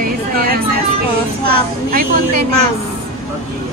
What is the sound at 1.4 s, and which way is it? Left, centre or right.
Speech, right.